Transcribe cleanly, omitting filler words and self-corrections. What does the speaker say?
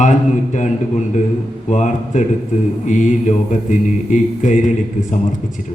കാൽ നൂറ്റാണ്ട് കൊണ്ട് വാർത്തെടുത്ത് ഈ ലോകത്തിന്, ഈ കൈരളിക്ക് സമർപ്പിച്ചിട്ടുള്ളത്.